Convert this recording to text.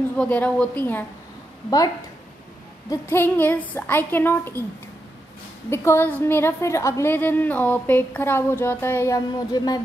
वगैरह होती हैं, but the thing is I can not eat because मेरा फिर अगले दिन पेट ख़राब हो जाता है या मैं।